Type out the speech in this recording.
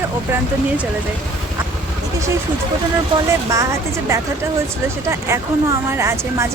ও প্রান্ত নিয়ে চলে যায়। এদিকে সেই সূচ ফোটানোর ফলে বাঁ হাতে যে ব্যথাটা হয়েছিল সেটা এখনও আমার আছে। মাঝে।